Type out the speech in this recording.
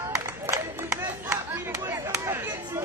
If you mess up, we the ones coming to get you.